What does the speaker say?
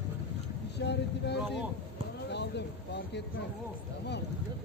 İşareti verdim. Kaldım. Fark etmez. Tamam.